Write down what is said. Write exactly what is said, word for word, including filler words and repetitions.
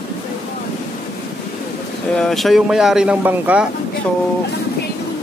Uh, siya yung may-ari ng bangka. So